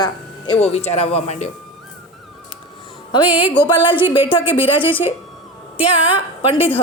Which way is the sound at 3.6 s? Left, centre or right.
Centre.